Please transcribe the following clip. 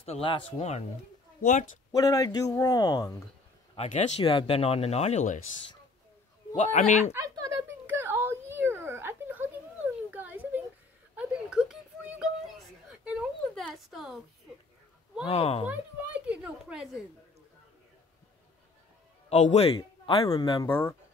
The last one. What? What did I do wrong? I guess you have been on the naughty list. What? I mean, I thought I've been good all year. I've been hugging all of you guys. I've been cooking for you guys and all of that stuff. Why do I get no present? Oh wait, I remember.